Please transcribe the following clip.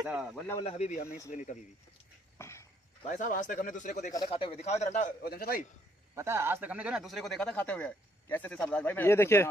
वल्ला वल्ला हबीबी, हम नहीं सुधरेंगे कभी भी। भाई साहब आज तक हमने दूसरे को देखा था खाते हुए, दिखाओ इधर अल्लाह, ओ जमशेद भाई, पता है आज तक हमने जो है ना दूसरे को देखा था खाते हुए, कैसे से सब भाई ये देखिए।